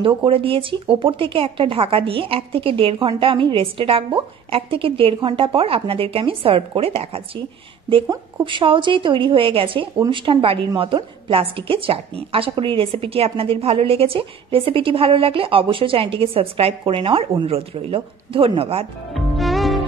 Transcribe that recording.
করে দিয়েছি। ওপর থেকে একটা ঢাকা দিয়ে 1 থেকে 1.5 ঘন্টা আমি রেস্টে রাখবো। 1 থেকে 1.5 ঘন্টা পর আপনাদেরকে আমি সার্ভ করে দেখাচ্ছি। দেখুন, খুব সহজেই তৈরি হয়ে গেছে অনুষ্ঠান বাড়ির মতন প্লাস্টিকের চাটনি। আশা করি রেসিপিটি আপনাদের ভালো লেগেছে। রেসিপিটি ভালো লাগলে অবশ্যই চ্যানেলটিকে সাবস্ক্রাইব করে নেওয়ার অনুরোধ রইল। ধন্যবাদ।